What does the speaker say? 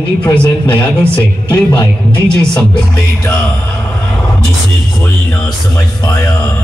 Present Nayagarh से, play by DJ Sambit. बेटा जिसे कोई ना समझ पाया।